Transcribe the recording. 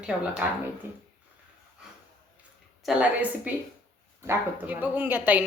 ठेवला काय माहिती. चला रेसिपी दाखवतो. हे बघून घ्या ताई.